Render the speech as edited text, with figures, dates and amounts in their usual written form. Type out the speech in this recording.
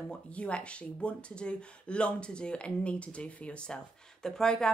What you actually want to do, long to do, and need to do for yourself. The program